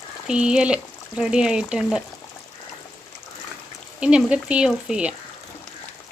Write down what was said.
Theeyal ready ആയിട്ടുണ്ട്. ഇനി നമുക്ക് തീ ഓഫ് ചെയ്യാം.